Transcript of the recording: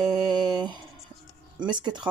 مسكت.